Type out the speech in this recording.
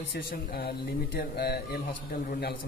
লিমিটের এল hospital rule নিয়ে আলোচনা।